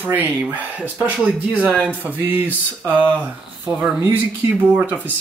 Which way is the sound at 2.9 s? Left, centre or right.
Left.